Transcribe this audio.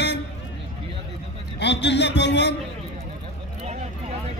Abdulla polvon.